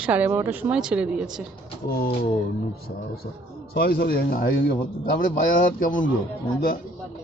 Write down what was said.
12:30টার সময় ছেড়ে দিয়েছে। ও সরি সরি, আমি আগে। তারপরে বাজার হাট কেমন গো?